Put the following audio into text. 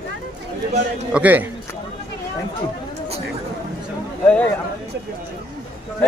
ওকে।